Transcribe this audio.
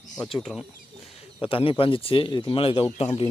வச்சு விட்றணும். இப்போ தண்ணி பாஞ்சிச்சு. இதுக்கு மேலே இதை விட்டோம்.